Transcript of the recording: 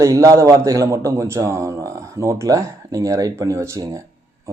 இல்லாத வார்த்தைகளை மட்டும் கொஞ்சம் நோட்டில் நீங்கள் ரைட் பண்ணி வச்சுக்கோங்க.